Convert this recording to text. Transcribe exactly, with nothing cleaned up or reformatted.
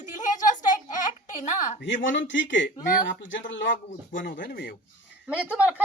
हे जस्ट एक ॲक्ट आहे ना. ही म्हणून ठीक आहे, मी आपलं जनरल लॉग बनवतोय ना मी. म्हणजे तुम्हाला.